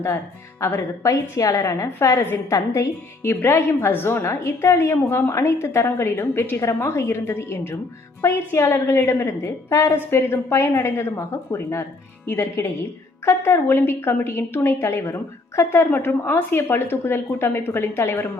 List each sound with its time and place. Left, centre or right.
1.0 s a woman's voice: left
3.2 s a woman's voice: left
5.9 s a woman's voice: left
9.1 s a woman's voice: left
15.9 s a woman's voice: left